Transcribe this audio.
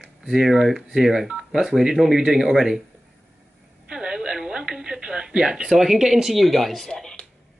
0 0. Well, that's weird, you'd normally be doing it already. Hello and welcome to Plus. Yeah, so I can get into you guys.